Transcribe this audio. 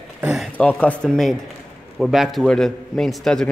It's all custom made. We're back to where the main studs are going.